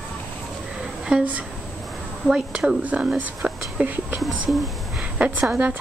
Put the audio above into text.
Has white toes on this foot, if you can see. That's